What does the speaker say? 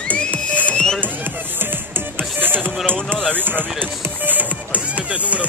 Árbitros del partido. Asistente número 1, David Ramírez. Asistente número